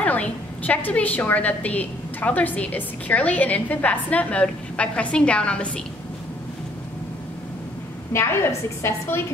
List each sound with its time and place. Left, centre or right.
0.0 s a woman's voice: centre
8.1 s a woman's voice: left